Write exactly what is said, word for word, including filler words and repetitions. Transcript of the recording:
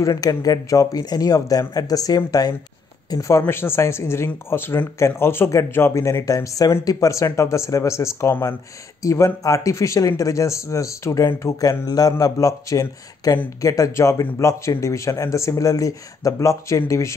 Student can get job in any of them. At the same time, information science engineering student can also get job in any time. seventy percent of the syllabus is common. Even artificial intelligence student who can learn a blockchain can get a job in blockchain division, and the similarly the blockchain division.